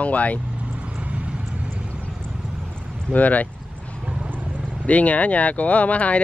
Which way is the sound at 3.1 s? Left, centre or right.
Left.